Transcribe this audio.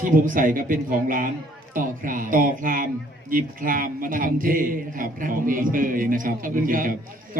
ที่ผมใส่ก็เป็นของร้าน ต่อคราม ต่อคลามหยิบคลามมาทำเท่ครับของดรเองนะครับ ขอบคุณครับ โอเคครับ